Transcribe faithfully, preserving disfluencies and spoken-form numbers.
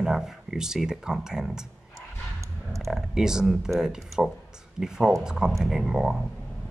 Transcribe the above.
Enough, you see the content uh, isn't the default default content anymore.